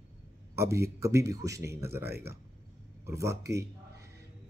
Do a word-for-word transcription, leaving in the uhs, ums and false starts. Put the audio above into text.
अब ये कभी भी खुश नहीं नज़र आएगा। और वाकई।